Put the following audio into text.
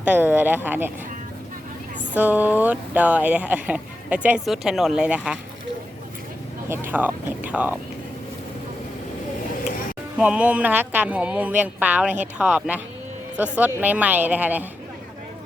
เตอร์นะคะ เนี่ย สุดดอยนะคะ ไม่ใช่สุดถนนเลยนะคะ เห็ดถอบเห็ดถอบ หัวมุมนะคะ การหัวมุมเวียงเปาในเห็ดถอบนะ สดๆใหม่ๆเลยค่ะเนี่ย